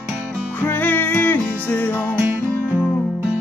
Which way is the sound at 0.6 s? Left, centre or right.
Left.